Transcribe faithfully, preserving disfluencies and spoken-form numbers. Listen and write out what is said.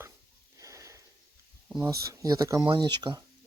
У нас є така манічка.